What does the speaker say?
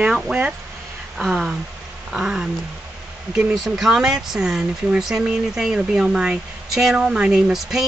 Out with. Give me some comments, and if you want to send me anything, it'll be on my channel. My name is Pam.